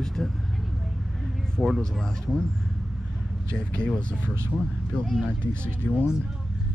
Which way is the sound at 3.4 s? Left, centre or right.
Centre.